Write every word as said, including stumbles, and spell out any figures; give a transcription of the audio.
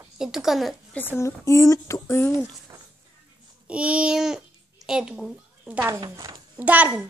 И тук е написано името, името. И ето го. Дарвин. Дарвин.